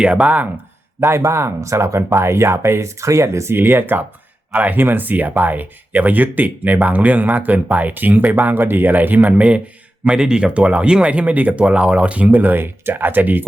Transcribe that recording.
ยบ้างได้บ้างสลับกันไป อย่าไปเครียดหรือซีเรียสกับอะไรที่มันเสียไป อย่าไปยึดติดในบางเรื่องมากเกินไป ทิ้งไปบ้างก็ดีอะไรที่มันไม่ได้ดีกับตัวเรา ยิ่งอะไรที่ไม่ดีกับตัวเราเราทิ้งไปเลย จะอาจจะดีกว่า